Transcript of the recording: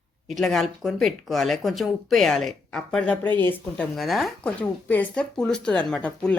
ఇట్లా కలుపుకొని పెట్టుకోవాలి. కొంచెం ఉప్పు వేయాలి. అప్పటిదప్పుడే చేసుకుంటాం కదా, కొంచెం ఉప్పు వేస్తే పులుస్తుంది అనమాట. పుల్ల.